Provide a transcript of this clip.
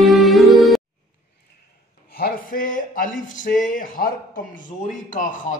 हरफ़े अलिफ से हर कमज़ोरी का।